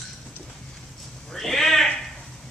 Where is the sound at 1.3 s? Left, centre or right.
Centre.